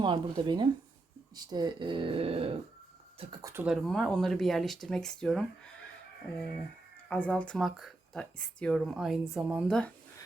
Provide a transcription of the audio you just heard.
Var burada benim. İşte takı kutularım var. Onları bir yerleştirmek istiyorum. Azaltmak da istiyorum aynı zamanda.